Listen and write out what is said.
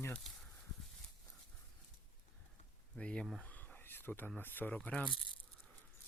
Даємо ось тут у нас 40 грам.